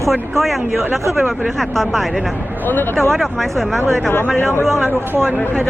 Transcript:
คนก็ยังเยอะแล้วคือเป็นวันพฤหัสตอนบ่ายด้วยนะ แต่ว่าดอกไม้สวยมากเลย แต่ว่ามันเริ่มร่วงแล้วทุกคนใครจะ